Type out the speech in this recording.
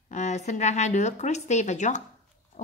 Sinh ra hai đứa Christy và George.